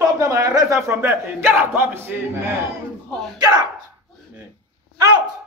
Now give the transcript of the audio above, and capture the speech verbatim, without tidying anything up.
Stop them and arrest them from there. Get out, Abyss. Amen. Get out. Amen. Out.